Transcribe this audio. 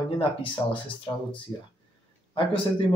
Nenapísala sestra Lucia. Ako se tým